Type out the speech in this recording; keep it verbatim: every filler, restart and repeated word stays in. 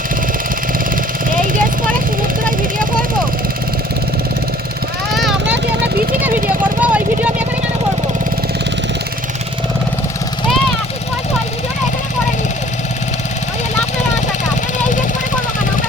এই ড্রেস পরে সমুদ্রের ভিডিও করবো? হ্যাঁ, আমরা কি আমরা বিচিকে ভিডিও করবো? ওই ভিডিও আমি এখানে কেন করবো? এ আশিস বলছে ওই ভিডিওটা এখানে করে নিতে, ওই যে লাফ মেরে আসাটা। কেন এই ড্রেস পরে করবো কেন? আমরা?